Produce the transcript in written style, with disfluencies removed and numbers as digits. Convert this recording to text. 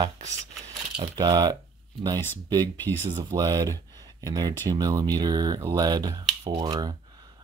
I've got nice big pieces of lead in there, 2 millimeter lead for